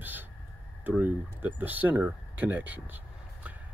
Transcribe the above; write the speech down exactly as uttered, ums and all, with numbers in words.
Through the, the center connections.